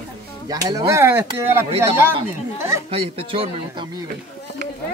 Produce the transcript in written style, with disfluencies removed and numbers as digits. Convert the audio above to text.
Ya se lo veo vestido de la tía Yami. Ay, este chor me gusta a mí.